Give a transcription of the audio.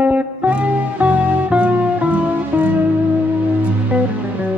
(no speech)